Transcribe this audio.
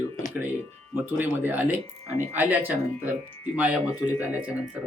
इकडे मथुरेमध्ये आले आणि आल्याच्या नंतर ती माया मथुरेत आल्याच्या नंतर.